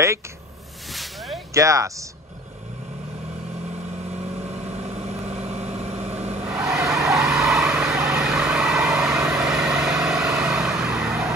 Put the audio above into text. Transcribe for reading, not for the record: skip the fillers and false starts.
Brake. Gas.